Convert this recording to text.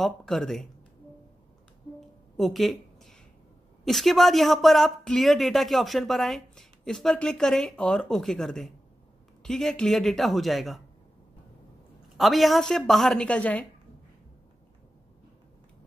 कर दें। ओके, इसके बाद यहाँ पर आप क्लियर डेटा के ऑप्शन पर आएं, इस पर क्लिक करें और ओके कर दें। ठीक है, क्लियर डेटा हो जाएगा। अब यहाँ से बाहर निकल जाएं।